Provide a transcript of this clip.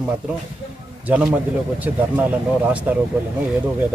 మాత్రం జనం మధ్యలోకి వచ్చి ధర్నాలను, రాస్తారోకోలను ఏదో.